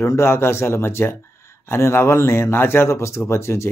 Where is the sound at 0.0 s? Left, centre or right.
Left.